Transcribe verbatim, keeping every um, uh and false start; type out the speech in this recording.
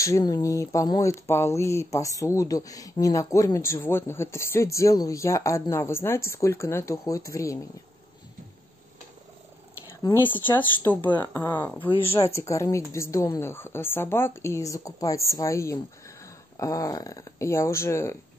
Не помоет полы, посуду, не накормит животных. Это все делаю я одна. Вы знаете, сколько на это уходит времени? Мне сейчас, чтобы а, выезжать и кормить бездомных собак и закупать своим, а, я уже